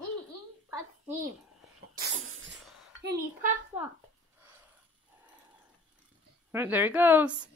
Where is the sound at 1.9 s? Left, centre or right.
Right.